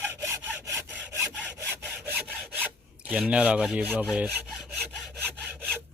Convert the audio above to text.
เขียนแล้วเราก็จะเอาไป